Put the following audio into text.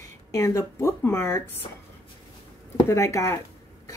And the bookmarks that I got